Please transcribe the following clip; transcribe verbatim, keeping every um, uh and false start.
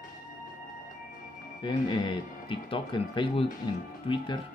En eh, TikTok, en Facebook, en Twitter.